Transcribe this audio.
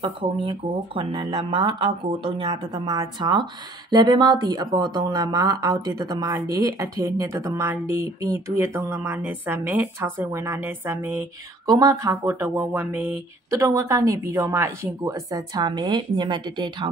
ပခုံးမြင့်ကို9လက်မအောက်ကို3.6လက်ပဲမောက်တီအပေါ်3လက်မအောက်1.4အထက်2.4ပြီးရင်သူ့ရဲ့3လက်မနဲ့ဆက်မယ်6စိတ်ဝင်တာနဲ့ဆက်မယ်ကုန်းမခါကိုတဝက်ဝက်မယ်သူတဝက်ကနေပြီးတော့မှရင်ကိုအဆက်ချမယ်မျက်မှန်တက်တက်ထောင်။